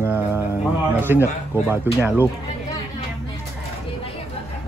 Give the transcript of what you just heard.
Ngày sinh nhật của bà chủ nhà luôn.